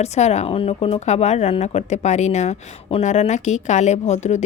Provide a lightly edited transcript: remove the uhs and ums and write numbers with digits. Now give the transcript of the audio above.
ছাড়া অন্য কোনো খাবার রান্না করতে পারি না। ওনারা নাকি কালে ভদ্র।